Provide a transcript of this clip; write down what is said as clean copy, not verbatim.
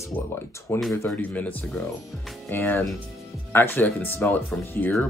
What, like 20 or 30 minutes ago. And actually I can smell it from here,